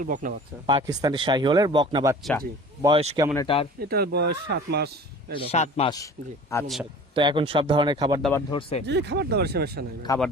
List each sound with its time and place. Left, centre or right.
0.0 s speech: right
0.8 s speech: centre
3.3 s a man's voice: centre
3.8 s speech: right
5.3 s a man's voice: left
6.5 s speech: centre
7.1 s speech: centre
8.2 s speech: centre
8.9 s speech: right
10.1 s speech: centre